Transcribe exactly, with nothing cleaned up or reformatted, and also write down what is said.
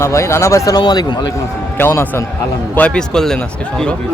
ভাই, রানা ভাই, আসসালামু আলাইকুম। ওয়ালাইকুম আসসালাম। কেমন আছেন? আলহামদুলিল্লাহ। কয় পিস করলেন আজকে সংগ্রহ?